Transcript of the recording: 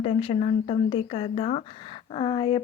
Tension ఉంటుంది కదా.